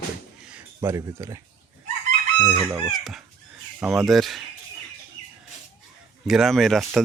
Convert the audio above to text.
বাড়ির ভিতরে। এই হলো অবস্থা আমাদের গ্রামের রাস্তা।